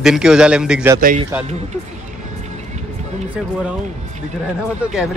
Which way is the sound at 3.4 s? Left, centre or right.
Centre.